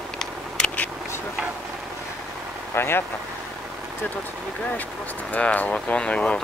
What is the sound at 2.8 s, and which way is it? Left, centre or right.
Speech, left.